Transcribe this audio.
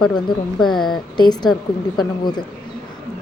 வந்து ரொம்ப டேஸ்ட்டாக இருக்கும் இப்படி பண்ணும்போது.